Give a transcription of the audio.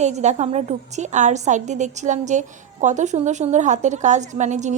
এই যে দেখো আমরা ঢুকছি, আর সাইড দিয়ে দেখছিলাম যে কত সুন্দর সুন্দর হাতের কাজ, মানে জিনিস।